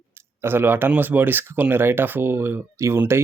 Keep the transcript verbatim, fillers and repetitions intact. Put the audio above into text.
అసలు అటానమస్ బాడీస్కి కొన్ని right of ఇవి ఉంటాయి.